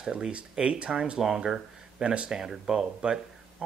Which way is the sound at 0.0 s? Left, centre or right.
Right.